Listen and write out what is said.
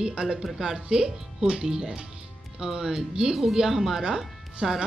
अलग प्रकार से होती है। ये हो गया हमारा सारा।